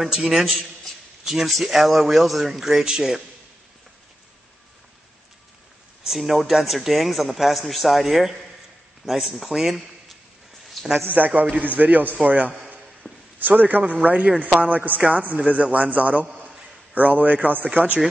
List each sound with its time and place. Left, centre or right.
0.0 s a man's voice: centre
6.0 s a man's voice: centre
11.1 s a man's voice: right
13.0 s a sound: left
13.4 s a man's voice: right